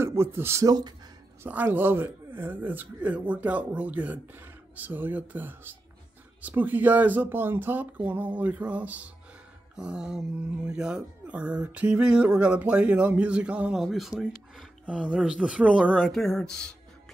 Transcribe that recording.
With the silk, so I love it. It worked out real good. So we got the spooky guys up on top going all the way across. We got our TV that we're going to play, you know, music on, obviously. There's the Thriller right there. It's